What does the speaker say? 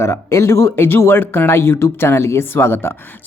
ಎಲ್ರಿಗೂ ಎಜು world Kannada YouTube ಚಾನಲ್ಗೆ ಸ್ವಾಗತ.